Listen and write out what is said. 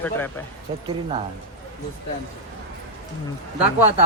Trap आहे. छत्री ना. दाखवा आता.